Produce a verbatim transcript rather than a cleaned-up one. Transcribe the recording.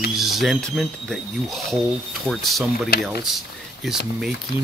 Resentment that you hold towards somebody else is making